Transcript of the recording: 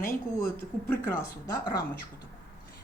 Таку прикрасу, да, рамочку таку.